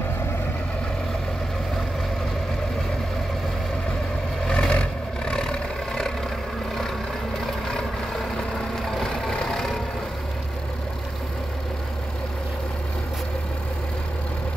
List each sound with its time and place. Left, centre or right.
4.5 s vehicle: left
7.3 s vehicle: centre